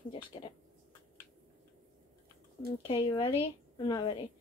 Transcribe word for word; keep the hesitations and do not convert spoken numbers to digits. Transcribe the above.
Just get it. Okay, you ready? I'm not ready.